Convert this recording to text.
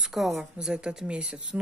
Пускала за этот месяц.